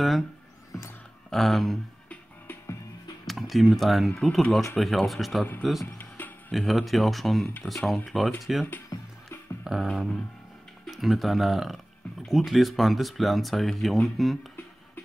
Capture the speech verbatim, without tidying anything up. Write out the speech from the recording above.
Ähm, die mit einem Bluetooth-Lautsprecher ausgestattet ist. Ihr hört hier auch schon, der Sound läuft hier. Ähm, mit einer gut lesbaren Displayanzeige hier unten.